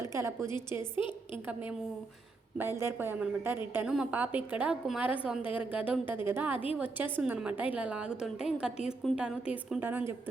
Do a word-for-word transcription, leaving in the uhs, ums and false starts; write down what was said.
అలా పూజించేసి ఇంకా మేము బయలుదేరిపోయామన్నమాట రిటర్న్. మా పాప ఇక్కడ కుమారస్వామి దగ్గర గద ఉంటుంది కదా, అది వచ్చేస్తుంది అనమాట. ఇలా లాగుతుంటే ఇంకా తీసుకుంటాను తీసుకుంటాను అని చెప్తుంది.